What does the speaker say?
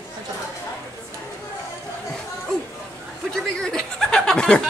Ooh, put your finger in there.